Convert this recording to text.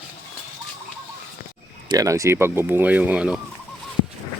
Yan, ang sipag bubunga yung ano.